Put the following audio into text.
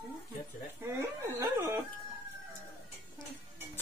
Chết rồi đấy.